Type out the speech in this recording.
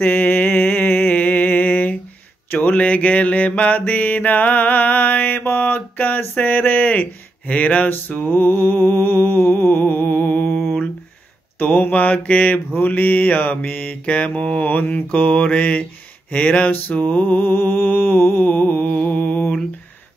চলে গেলে মদিনায় মক্কা সেরে হে রাসূল, তোমাকে ভুলি আমি কেমন করে হে রাসূল।